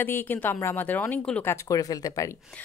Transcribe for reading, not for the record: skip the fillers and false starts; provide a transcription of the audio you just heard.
দিয়ে কিন্তু আমরা আমাদের অনেকগুলো কাজ করে ফেলতে পারি।